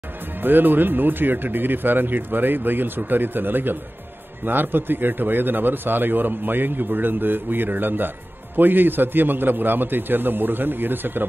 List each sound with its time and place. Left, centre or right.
0.4 s a man's voice: right